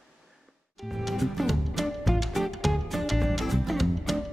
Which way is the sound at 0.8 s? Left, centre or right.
Centre.